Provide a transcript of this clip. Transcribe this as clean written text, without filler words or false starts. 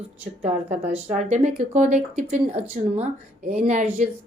Çıktı arkadaşlar. Demek ki kolektifin açılımı enerji.